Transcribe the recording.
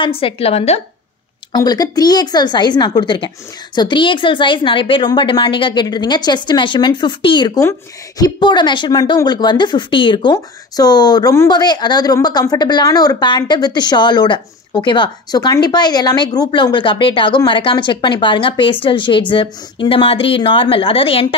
Settle வந்து உங்களுக்கு 3XL size நான் கொடுத்துருக்கேன். So 3XL size நிறைய பேர் ரொம்ப டிமாண்டிங்காக கேட்டுட்டு இருந்தீங்க. செஸ்ட் மெஷர்மெண்ட் 50 இருக்கும். ஹிப்போட மெஷர்மெண்ட்டும் உங்களுக்கு வந்து 50 இருக்கும். ஸோ ரொம்பவே, அதாவது ரொம்ப கம்ஃபர்டபுளான ஒரு பேண்ட்டு வித் ஷாலோட, ஓகேவா? ஸோ கண்டிப்பாக இது எல்லாமே குரூப்பில் உங்களுக்கு அப்டேட் ஆகும். மறக்காமல் செக் பண்ணி பாருங்கள். பேஸ்டல் ஷேட்ஸு, இந்த மாதிரி நார்மல், அதாவது.